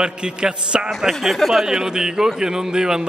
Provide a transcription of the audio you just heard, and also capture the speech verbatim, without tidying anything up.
Qualche cazzata che fa glielo dico che non deve andare.